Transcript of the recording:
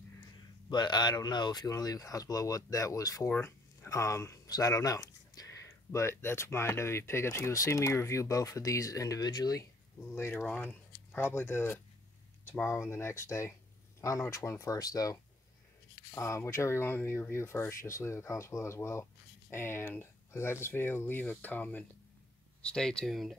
But I don't know if you want to leave comments below what that was for. So I don't know. But that's my W pickups. You'll see me review both of these individually later on. Probably the tomorrow and the next day. I don't know which one first though. Whichever you want me to review first, just leave a comments below as well. And if you like this video, leave a comment. Stay tuned.